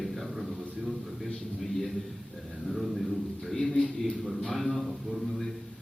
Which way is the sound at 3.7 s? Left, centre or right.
Left.